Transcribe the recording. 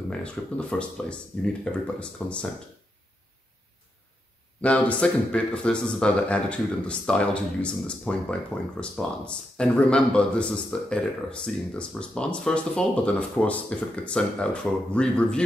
The manuscript in the first place. You need everybody's consent. Now, the second bit of this is about the attitude and the style to use in this point-by-point response. And remember, this is the editor seeing this response, first of all, but then, of course, if it gets sent out for re-review,